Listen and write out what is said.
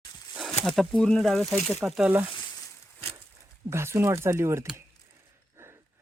आता पूर्ण डाव्या साईडच्या काताला घासून वाट चालली वरती.